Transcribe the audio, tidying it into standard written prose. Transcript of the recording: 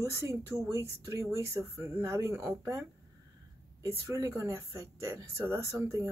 Losing 2 weeks, 3 weeks of not being open, it's really going to affect it. So that's something.